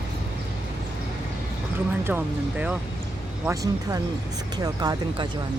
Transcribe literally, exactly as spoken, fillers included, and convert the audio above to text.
구름 한 점 없는데요. 워싱턴 스퀘어 가든까지 왔네요.